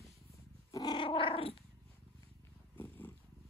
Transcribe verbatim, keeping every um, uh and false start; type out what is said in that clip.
(no speech)